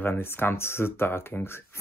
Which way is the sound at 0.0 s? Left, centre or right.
Left.